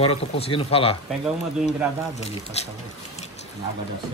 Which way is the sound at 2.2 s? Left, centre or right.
Centre.